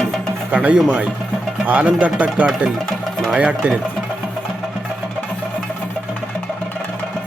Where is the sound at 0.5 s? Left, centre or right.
Right.